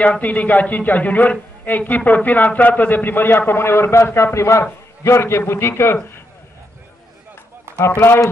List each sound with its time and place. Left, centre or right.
0.0 s a man's voice: left
7.8 s a man's voice: left